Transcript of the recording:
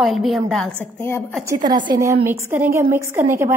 Oil भी हम डाल सकते हैं। अब अच्छी तरह से इन्हें हम मिक्स करेंगे। मिक्स करने के बाद।